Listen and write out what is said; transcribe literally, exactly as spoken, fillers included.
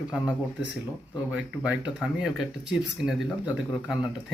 কান্না করতেছিল, তো একটু বাইকটা থামিয়ে ওকে একটা চিপস কিনে দিলাম যাতে করে কান্নাটা।